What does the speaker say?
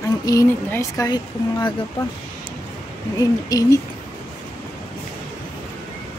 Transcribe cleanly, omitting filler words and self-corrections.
Ang init guys, kahit umaga pa. Ang init-init.